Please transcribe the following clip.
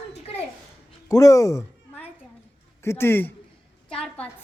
तिकडे. कुठं? माहिती आहे. किती? 4-5.